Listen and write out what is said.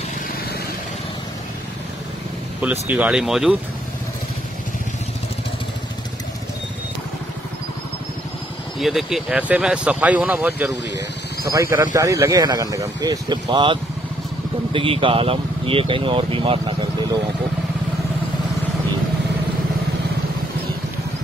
Police की गाड़ी मौजूद। ये देखिए, ऐसे में सफाई होना बहुत जरूरी है। सफाई कर्मचारी लगे हैं नगर निगम के, इसके बाद गंदगी का आलम ये कहीं और बीमार ना कर दे लोगों को।